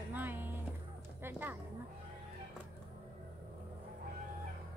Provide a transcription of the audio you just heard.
No daj daj no.